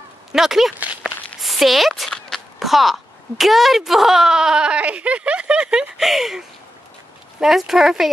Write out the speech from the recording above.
No, come here. Sit. Paw. Good boy. That was perfect.